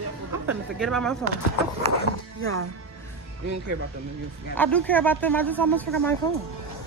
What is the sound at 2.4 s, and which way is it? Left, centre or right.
Speech, right.